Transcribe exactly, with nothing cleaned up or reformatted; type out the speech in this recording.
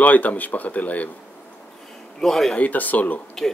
לא הייתה משפחת אלייב. לא היה. היית סולו. כן.